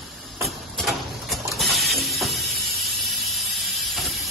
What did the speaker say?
(no speech)